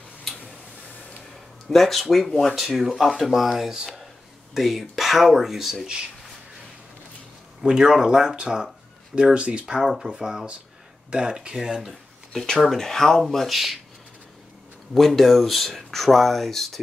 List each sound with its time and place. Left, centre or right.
1.3 s speech: centre
7.6 s speech: centre
12.3 s speech: centre
15.0 s speech: centre